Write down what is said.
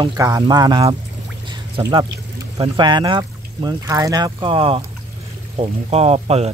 ต้องการมากนะครับ สำหรับแฟนๆนะครับ เมืองไทยนะครับก็ ผมก็เปิด